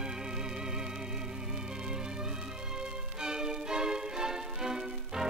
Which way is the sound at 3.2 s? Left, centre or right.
Centre.